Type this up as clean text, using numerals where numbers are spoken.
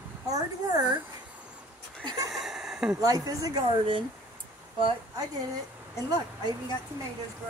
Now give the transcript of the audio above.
Hard work. Life is a garden, but I did it. And look, I even got tomatoes growing.